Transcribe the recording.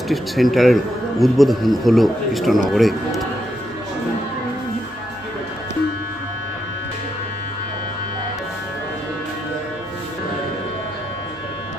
সেন্টারের উদ্বোধন হলো কৃষ্ণনগরে।